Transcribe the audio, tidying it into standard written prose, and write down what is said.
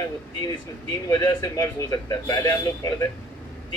वो तीन, इसमें तीन वजह से मर्ज हो सकता है। पहले हम लोग पढ़ते।